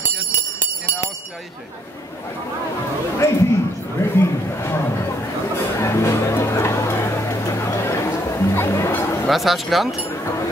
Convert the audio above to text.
Jetzt genau das Gleiche. Ready, ready. Was hast du gelernt?